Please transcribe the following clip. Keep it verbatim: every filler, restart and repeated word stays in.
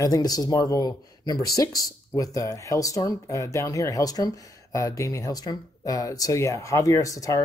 I think this is Marvel number six with uh, Hellstorm uh, down here, Hellstrom, uh, Damien Hellstrom. Uh, so yeah, Javier Satara.